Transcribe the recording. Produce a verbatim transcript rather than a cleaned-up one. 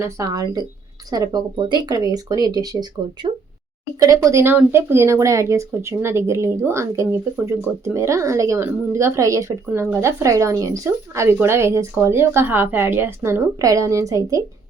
Salt సరిపోకపోతే ఇక్కడ వేసుకొని అడ్జస్ట్ చేసుకోవచ్చు. ఇక్కడే పుదీనా ఉంటే పుదీనా కూడా యాడ్ చేసుకోవచ్చు, నా దగ్గర లేదు అందుకని చెప్పి కొంచెం కొత్తిమీర, అలాగే మనం ముందుగా ఫ్రై చేసి పెట్టుకున్నాం కదా ఫ్రైడ్ ఆనియన్స్, అవి కూడా వేసేసుకోవాలి. ఒక హాఫ్ యాడ్ చేస్తున్నాను ఫ్రైడ్ ఆనియన్స్ అయితే.